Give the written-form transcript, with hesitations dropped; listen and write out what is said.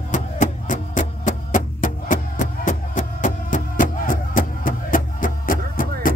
Third place.